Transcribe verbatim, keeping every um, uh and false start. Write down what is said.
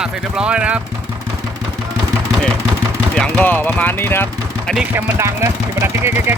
เสร็จเรียบร้อยนะครับ นี่เสียงก็ประมาณนี้นะครับ อันนี้แคมมันดังนะแคมมันดังแก๊กแก๊กแก๊ก